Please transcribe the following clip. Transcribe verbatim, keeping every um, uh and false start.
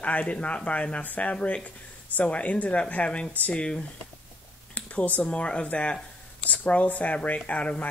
I did not buy enough fabric, so I ended up having to pull some more of that scroll fabric out of my